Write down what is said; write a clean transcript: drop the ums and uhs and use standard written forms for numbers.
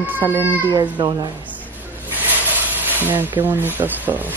Salen $10. Vean qué bonitos todos.